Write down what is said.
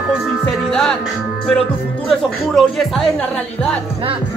Con sinceridad, pero tu futuro es oscuro y esa es la realidad.